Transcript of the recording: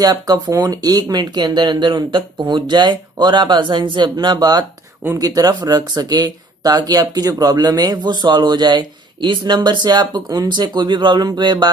आपका phone 1 minute के अंदर अंदर उन तक पहुंच जाए और आप आसानी से अपना बात उनकी तरफ रख सके, ताकि आपकी जो प्रॉब्लम है वो सॉल्व हो जाए। इस नंबर से आप उनसे कोई भी प्रॉब्लम पे बात।